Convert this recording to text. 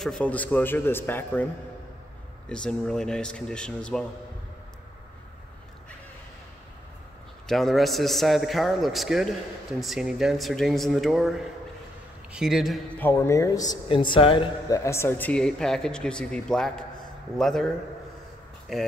For full disclosure, this back rim is in really nice condition as well. Down the rest of this side of the car looks good. Didn't see any dents or dings in the door. Heated power mirrors. Inside, the SRT8 package gives you the black leather.